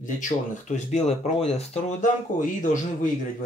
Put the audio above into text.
Для черных. То есть белые проводят вторую дамку и должны выиграть в